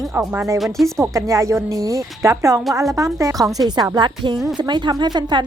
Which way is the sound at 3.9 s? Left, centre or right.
Right.